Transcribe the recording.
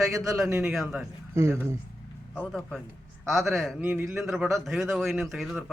ಆಗಿದ್ದಲ್ಲ ನಿನಗೆ ಅಂದ ಅಲ್ಲಿ. ಹೌದಪ್ಪ ಅಲ್ಲಿ. ಆದರೆ ನೀನು ಇಲ್ಲಿಂದ್ರ ಬೇಡ, ದೈವದ ಹೋಗಿ ನಿಂತ ಇಲ್ಲಿದ್ರ.